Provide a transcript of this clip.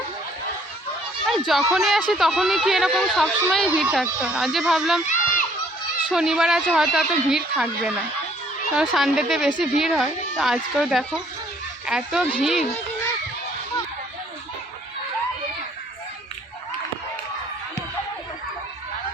আর যখনই আসি তখনই কি এরকম সবসময়ই ভিড় থাকতো। আজ ভাবলাম শনিবার আছে, হয়তো এত ভিড় থাকবে না, কারণ সানডেতে বেশি ভিড় হয়। তো আজকেও দেখো এত ভিড়।